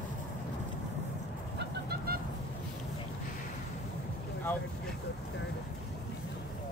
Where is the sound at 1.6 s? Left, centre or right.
Right.